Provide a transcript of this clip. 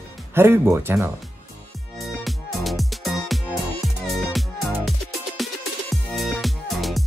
Hariwibowo Channel.